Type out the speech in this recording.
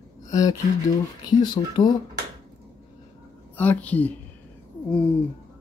Aí aqui deu aqui, soltou. Aqui um.